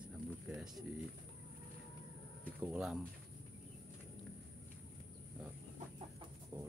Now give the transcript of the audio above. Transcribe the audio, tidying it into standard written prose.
Jambu guys di kolam. Oh.